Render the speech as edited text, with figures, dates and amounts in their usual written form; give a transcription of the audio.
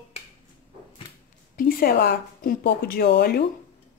Pincelar com um pouco de óleo.